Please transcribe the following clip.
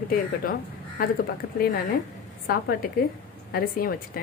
இருக்கட்டும். அதுக்கு பக்கத்துலேயே நான் சாப்பாட்டுக்கு அரிசியும் வச்சுட்டேன்.